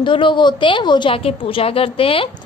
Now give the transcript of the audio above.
हिंदू लोग होते हैं वो जाके पूजा करते हैं।